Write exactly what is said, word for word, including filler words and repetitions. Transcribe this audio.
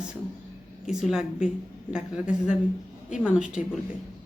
কিছু লাগবে, ডাক্তারের কাছে যাবে, এই মানুষটাই বলবে।